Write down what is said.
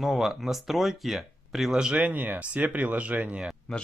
Снова настройки, приложения, все приложения.